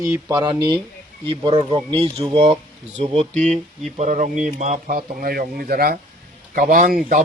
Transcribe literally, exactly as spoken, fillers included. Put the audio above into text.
I parani i borok rokni যুবক যুবতী, i para rokni ma pha tongnai rokni jara kabang.